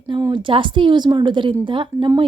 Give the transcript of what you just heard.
ನಾವು ಜಾಸ್ತಿ ಯೂಸ್ ಮಾಡೋದರಿಂದ ನಮ್ಮ.